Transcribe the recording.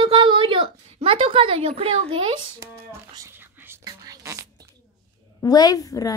Tocado yo. Me ha tocado, yo creo que es. ¿Cómo se llama este maestro? Wave.